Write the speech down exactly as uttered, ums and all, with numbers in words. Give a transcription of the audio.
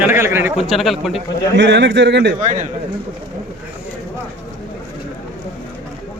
వెనకాలకి రండి, కొంచెం వెనకాలకి పండి. మీరు వెనక్కి జరగండి.